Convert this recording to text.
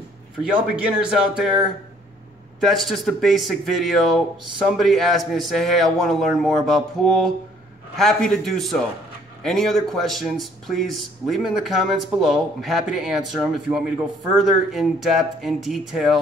For y'all beginners out there, that's just a basic video. Somebody asked me to say, hey, I want to learn more about pool. Happy to do so. Any other questions, please leave them in the comments below. I'm happy to answer them. If you want me to go further in depth, in detail.